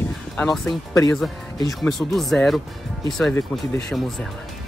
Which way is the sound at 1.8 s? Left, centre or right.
Centre.